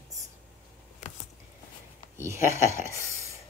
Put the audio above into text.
Yes.